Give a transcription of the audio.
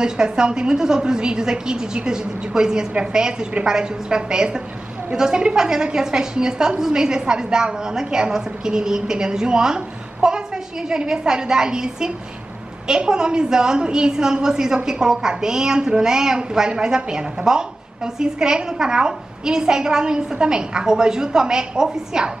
Notificação. Tem muitos outros vídeos aqui de dicas de coisinhas pra festa, de preparativos pra festa. Eu tô sempre fazendo aqui as festinhas, tanto dos mêsversários da Alana, que é a nossa pequenininha que tem menos de um ano, como as festinhas de aniversário da Alice, economizando e ensinando vocês o que colocar dentro, né, o que vale mais a pena, tá bom? Então se inscreve no canal e me segue lá no Insta também, @jutomeoficial.